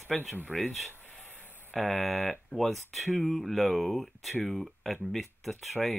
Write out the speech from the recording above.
Suspension bridge was too low to admit the train.